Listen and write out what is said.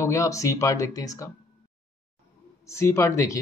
हो गया। अब सी पार्ट देखते हैं इसका। सी पार्ट देखिए।